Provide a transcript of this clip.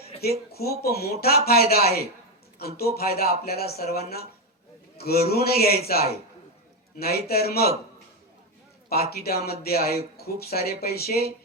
हे खूप मोठा फायदा आहे आणि तो फायदा आपल्याला सर्वांना करून घ्यायचा आहे. नाहीतर मग पाकिटामध्ये आहे खूप सारे पैसे.